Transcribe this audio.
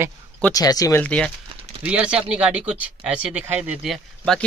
कुछ ऐसी मिलती है। रियर से अपनी गाड़ी कुछ ऐसी दिखाई देती है। बाकी।